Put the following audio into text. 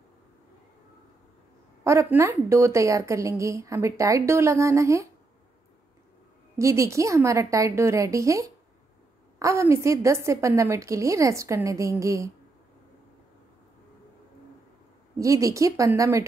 और अपना डो तैयार कर लेंगे। हमें टाइट डो लगाना है। ये देखिए हमारा tight dough ready है। अब हम इसे 10 से 15 मिनट के लिए रेस्ट करने देंगे। ये देखिए 15 मिनट।